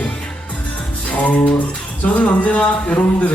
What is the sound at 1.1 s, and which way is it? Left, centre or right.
Music, left.